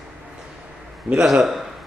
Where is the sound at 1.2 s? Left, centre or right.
Centre.